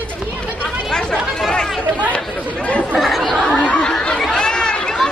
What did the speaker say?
Маша, впирайся.